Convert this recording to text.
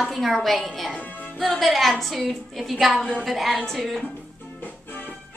Walking our way in. A little bit of attitude, if you got a little bit of attitude.